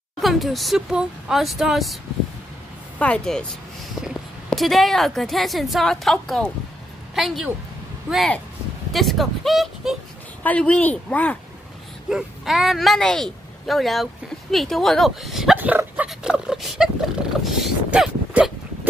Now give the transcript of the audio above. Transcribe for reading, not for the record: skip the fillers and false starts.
Welcome to Super All-Stars Fighters. Today our contestants are Toco, Pengu, Red, Disco, Halloweenie, wow, and Money. YOLO. 3, 2, 1, go.